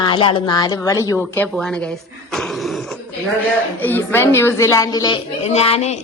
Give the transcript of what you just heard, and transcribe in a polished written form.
നാലാള് നാല്. ഇവള് UK പോവാണ് ഗൈസ്. ഇവൻ ന്യൂസിലാൻഡില്, ഞാന്.